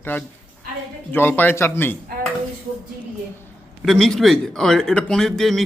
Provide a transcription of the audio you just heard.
এটা জলপাইয়ের চাটনি, এটা মিক্সড ভেজ, এটা পনির দিয়ে।